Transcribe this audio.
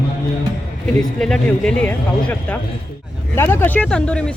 ही डिस्प्लेला ठेवलेली आहे, पाहू शकता. दादा, कशी आहे तंदुरी?